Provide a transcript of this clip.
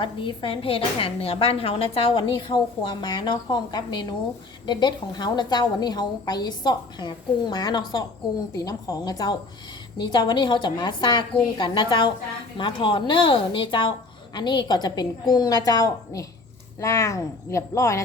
วัสดีแฟนเพจอาหารเหนือบ้านเฮานะเจ้า วันนี้เข้าครัวมาเนาะ พร้อมกับเมนูเด็ดๆ ของเฮานะเจ้า วันนี้เฮาไปเซาะหากุ้งมาเนาะ เซาะกุ้งตี้น้ำของนะเจ้า นี่เจ้า วันนี้เฮาจะมาซ่ากุ้งกั๋นนะเจ้า มาผ่อเน่อ นี่เจ้า อันนี้ก็จะเป๋นกุ้งนะเจ้า นี่ ล้างเรียบร้อยนะ